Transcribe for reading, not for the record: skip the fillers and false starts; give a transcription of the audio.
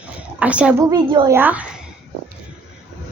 Arkadaşlar, bu videoya.